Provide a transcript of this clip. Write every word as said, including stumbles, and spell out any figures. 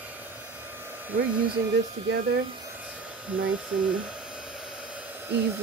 We're using this together, nice and easy.